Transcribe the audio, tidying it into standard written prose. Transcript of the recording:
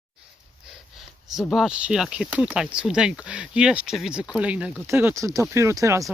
Zobaczcie, jakie tutaj cudeńko. Jeszcze widzę kolejnego. Tego, co dopiero teraz.